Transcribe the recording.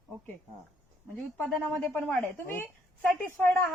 Okay. हा. म्हणजे उत्पादनामध्ये पण वाढ आहे. तुम्ही सॅटिस्फाईड आहात?